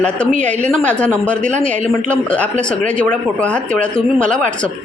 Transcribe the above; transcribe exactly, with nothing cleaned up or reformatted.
तर मी यायले ना माझा नंबर दिला आणि यायला म्हटलं, आपल्या सगळ्या जेवढ्या फोटो आहात तेवढ्या तुम्ही मला व्हॉट्सअप.